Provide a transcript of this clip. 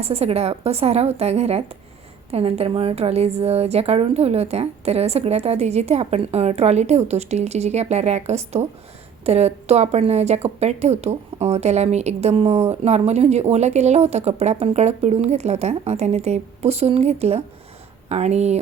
असा सगळा पसारा होता घरात. त्यानंतर मग ट्रॉलीज ज्या काढून ठेवल्या होत्या, तर सगळ्यात आधी जिथे आपण ट्रॉली ठेवतो, स्टीलची जी काही आपला रॅक असतो, तर तो आपण ज्या कप्प्यात ठेवतो त्याला मी एकदम नॉर्मली म्हणजे ओला केलेला होता कपडा, पण कडक पिळून घेतला होता, त्याने ते पुसून घेतलं. आणि